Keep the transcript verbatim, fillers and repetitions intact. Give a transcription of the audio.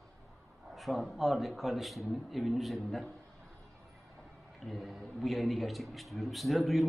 Şu an Ağrı'daki kardeşlerimin evinin üzerinden e, bu yayını gerçekleştiriyorum. Sizlere duyurmak